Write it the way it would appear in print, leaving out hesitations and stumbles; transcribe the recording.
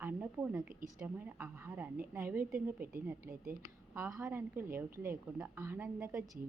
అన్నపూర్ణకి ఇష్టమైన ఆహారాన్ని నైవేద్యంగా పెట్టినట్లయితే ఆహారానికి లోటు లేకుండా ఆనందంగా.